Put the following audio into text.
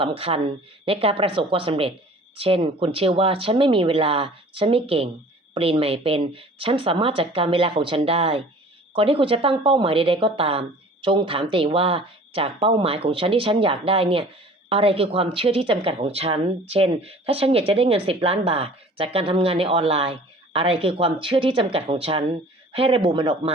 ำคัญในการประสบความสำเร็จ เช่น คุณเชื่อว่าฉันไม่มีเวลา ฉันไม่เก่ง เปลี่ยนใหม่เป็น ฉันสามารถจัดการเวลาของฉันได้ ก่อนที่คุณจะตั้งเป้าหมายใดๆก็ตาม จงถามตัวเองว่าจากเป้าหมายของฉันที่ฉันอยากได้เนี่ย อะไรคือความเชื่อที่จำกัดของฉัน เช่น ถ้าฉันอยากจะได้เงิน 10 ล้านบาท จากการทำงานในออนไลน์ อะไรคือความเชื่อที่จำกัดของฉัน ให้ระบุมันออกมา